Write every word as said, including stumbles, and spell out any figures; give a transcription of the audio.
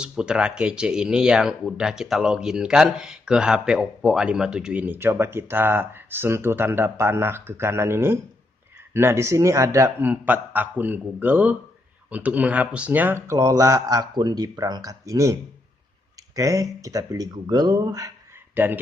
Putra Kece ini yang udah kita loginkan ke H P Oppo A lima tujuh ini. Coba kita sentuh tanda panah ke kanan ini. Nah, di sini ada empat akun Google. Untuk menghapusnya, kelola akun di perangkat ini. Oke, kita pilih Google dan